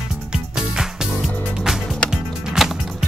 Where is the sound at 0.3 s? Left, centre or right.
Centre.